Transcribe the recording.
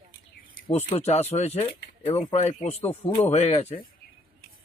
পোস্ত চাষ হয়েছে এবং প্রায় পোস্ত ফুলও হয়ে গেছে।